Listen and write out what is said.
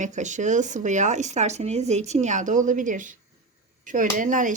Kaşığı sıvı yağ, isterseniz zeytinyağı da olabilir. Şöyle nar.